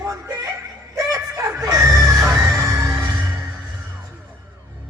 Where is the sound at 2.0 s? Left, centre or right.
Right.